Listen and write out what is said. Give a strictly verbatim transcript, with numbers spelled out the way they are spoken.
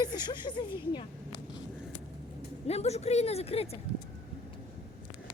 Це що ж за фігня? Небо ж Україна закрита.